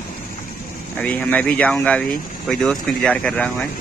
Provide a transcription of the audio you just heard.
अभी मैं भी जाऊंगा, अभी कोई दोस्त को इंतजार कर रहा हूँ मैं।